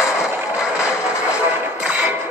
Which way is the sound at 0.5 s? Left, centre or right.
Centre.